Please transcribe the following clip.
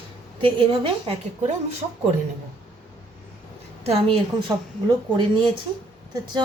তো এভাবে এক এক করে আমি সব করে নেব। তো আমি এরকম সবগুলো করে নিয়েছি। তো।